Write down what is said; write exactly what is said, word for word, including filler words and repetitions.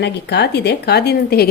ಚೆನ್ನಾಗಿ ಕಾದಿದೆ. ಕಾದಿದಂತೆ ಹೇಗೆ.